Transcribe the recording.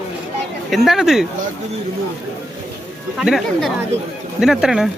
എന്താണിത്? ഇതിനെത്രയാണ്?